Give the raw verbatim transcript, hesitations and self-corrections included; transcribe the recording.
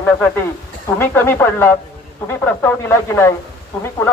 करण्यासाठी तुम्ही कमी पडलात, तुम्ही प्रस्ताव दिला की नाही, तुम्ही कुणा.